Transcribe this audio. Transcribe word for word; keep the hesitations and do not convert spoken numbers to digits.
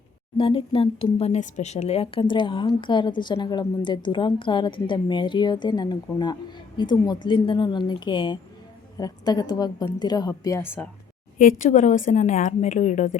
ನನಗೆ ನಾನು ತುಂಬಾ ಸ್ಪೆಷಲ್. ಯಾಕಂದರೆ ಅಹಂಕಾರದ ಜನಗಳ ಮುಂದೆ ದುರಹಂಕಾರದಿಂದ ಮೆರೆಯೋದೇ ನನ್ನ ಗುಣ. ಇದು ಮೊದಲಿಂದನೂ ನನಗೆ ರಕ್ತಗತವಾಗಿ ಬಂದಿರೋ ಅಭ್ಯಾಸ. ಹೆಚ್ಚು ಭರವಸೆ ನಾನು ಯಾರ ಮೇಲೂ ಇಡೋದಿಲ್ಲ.